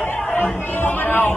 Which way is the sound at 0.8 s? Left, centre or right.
Left.